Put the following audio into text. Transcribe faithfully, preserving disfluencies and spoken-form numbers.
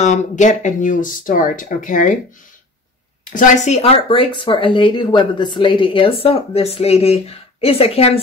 Um, get a new start, okay? So I see heartbreaks for a lady, whoever this lady is. This lady is a Cancer.